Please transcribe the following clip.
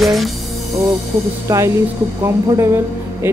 ও খুব স্টাইলিশ, খুব কমফোর্টেবল।